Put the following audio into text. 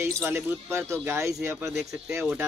इस वाले बूथ पर। तो गाइस यहाँ पर देख सकते हैं।